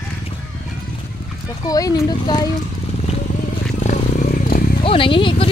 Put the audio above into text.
Dako ay nindot kayo. Oh, nangihi ko.